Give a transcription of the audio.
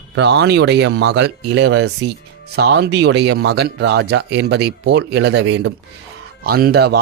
ராணியுடைய மகள் இளவரசி, சாந்தியுடைய மகன் ராஜா என்பதைப் போல் எழுத வேண்டும். அந்த.